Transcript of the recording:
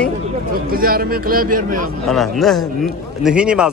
9,5 ming qilib bermayapman. Ana, nihini.